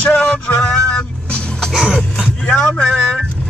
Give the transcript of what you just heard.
Children! Yummy!